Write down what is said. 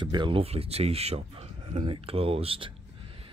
To be a lovely tea shop, and it closed.